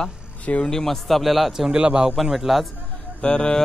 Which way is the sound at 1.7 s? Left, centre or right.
Centre.